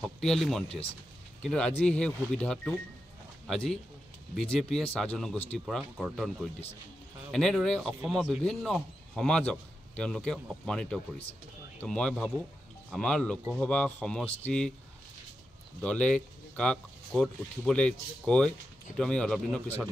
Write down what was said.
শক্তিশালী মন্ত্ৰী আছিল, কিন্তু আজি সেই সুবিধাটো আজি বিজেপিয়ে চাহ জনগোষ্ঠীৰ পৰা কৰ্তন কৰি দিছে। এনেদৰে অসমৰ বিভিন্ন সমাজক তেওঁলোকে অপমানিত কৰিছে। তো মই ভাবোঁ আমাৰ লোকসভা সমষ্টি দলে কাক ক'ত উঠিবলৈ কয়, সেইটো আমি অলপ দিনৰ পিছত।